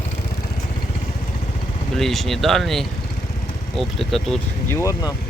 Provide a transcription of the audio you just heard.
Ближній, дальній. Оптика тут діодна.